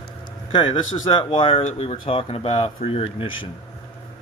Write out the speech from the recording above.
Okay, this is that wire that we were talking about for your ignition.